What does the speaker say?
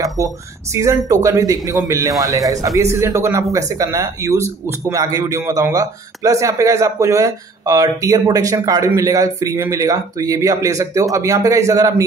आपको season token भी देखने को मिलने वाले हैं गाइस। अब ये सीजन टोकन आपको कैसे करना है यूज, उसको मैं आगे वीडियो में बताऊंगा। प्लस यहाँ पे गाइस आपको जो है tier protection card भी मिलेगा, फ्री में मिलेगा, तो ये भी आप ले सकते हो। अब यहाँ पे गाइस अगर आप